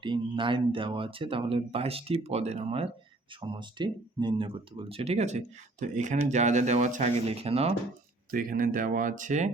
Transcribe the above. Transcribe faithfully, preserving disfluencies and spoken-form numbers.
Nine দেওয়া আছে, তাহলে বাইশটি পদের আমার সমষ্টি নির্ণয় করতে বলছে, ঠিক আছে? তো এখানে যা যা দেওয়া আছে আগে লিখে নাও। তো এখানে দেওয়া আছে।